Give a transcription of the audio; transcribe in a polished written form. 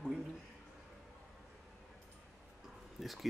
Windows.